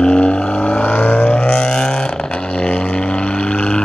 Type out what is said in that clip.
(no speech)